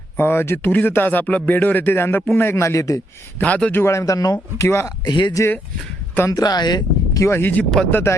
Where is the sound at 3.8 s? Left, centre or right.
Left.